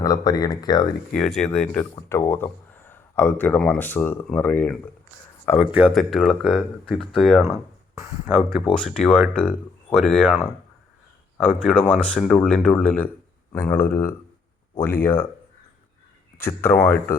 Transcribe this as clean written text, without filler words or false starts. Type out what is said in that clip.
നിങ്ങളെ പരിഗണിക്കാതിരിക്കുകയോ ചെയ്തതിന്റെ ഒരു കുറ്റബോധം ആ വ്യക്തിയുടെ മനസ്സ് നിറയെയുണ്ട്. ആ വ്യക്തി ആ തെറ്റുകളൊക്കെ തിരുത്തുകയാണ്. ആ വ്യക്തി പോസിറ്റീവായിട്ട് വരികയാണ്. ആ വ്യക്തിയുടെ മനസ്സിന്റെ ഉള്ളിന്റെ ഉള്ളിൽ നിങ്ങളൊരു വലിയ ചിത്രമായിട്ട്.